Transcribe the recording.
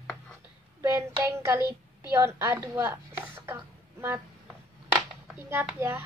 Benteng kali pion A2 skakmat. Ingat ya,